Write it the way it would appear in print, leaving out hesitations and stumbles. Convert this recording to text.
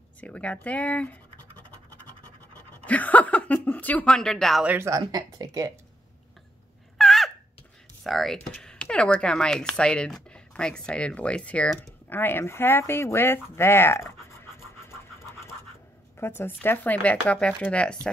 See what we got there. $200 on that ticket. Sorry. I gotta work on my excited voice here. I am happy with that. Puts us definitely back up after that.